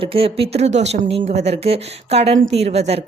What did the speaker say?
பித்ருதோஷம் நீங்குவதற்கு, கடன் தீர்வதற்கு.